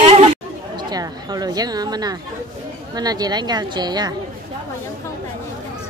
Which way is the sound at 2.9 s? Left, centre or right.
Centre.